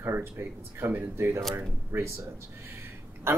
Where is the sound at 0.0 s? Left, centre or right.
Right.